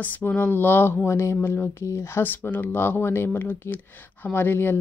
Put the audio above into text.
हस्बुनल्लाहु व निअमल वकील, हस्बुनल्लाहु व निअमल वकील। हमारे लिए।